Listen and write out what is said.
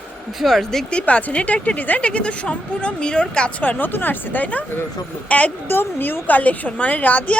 Viewers দেখতেই পাচ্ছেন এটা একটা ডিজাইন, এটা কিন্তু সম্পূর্ণ মিরর কাজ করা, নতুন আসছে তাই না? এটা সব নতুন। একদম নিউ কালেকশন, মানে রাদিয়া।